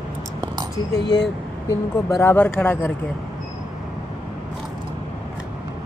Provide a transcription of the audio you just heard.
ठीक है, ये पिन को बराबर खड़ा करके।